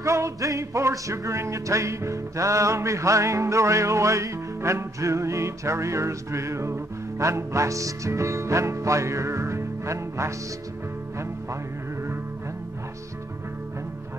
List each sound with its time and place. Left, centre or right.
0.0 s music: right